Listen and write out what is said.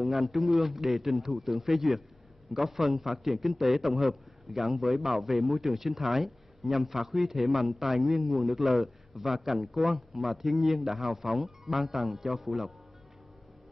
Ngành trung ương để trình Thủ tướng phê duyệt, góp phần phát triển kinh tế tổng hợp gắn với bảo vệ môi trường sinh thái nhằm phát huy thế mạnh tài nguyên nguồn nước lợ và cảnh quan mà thiên nhiên đã hào phóng ban tặng cho Phú Lộc.